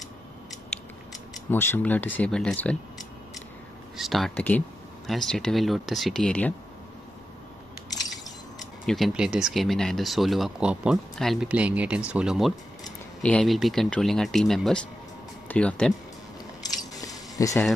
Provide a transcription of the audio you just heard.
Motion blur disabled as well. Start the game. I'll straight away load the city area. You can play this game in either solo or co-op mode. I'll be playing it in solo mode. AI will be controlling our team members, 3 of them. This error